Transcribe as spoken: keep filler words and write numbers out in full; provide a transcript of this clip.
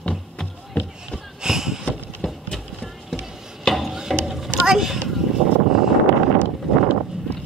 One.